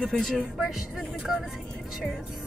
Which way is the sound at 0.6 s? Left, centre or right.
Centre.